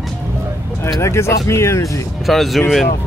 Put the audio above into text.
Hey, that gives off me energy. I'm trying to zoom in.